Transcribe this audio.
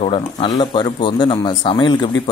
விடணும். நல்ல பருப்பு வந்து நம்ம சமையலுக்கு எப்படி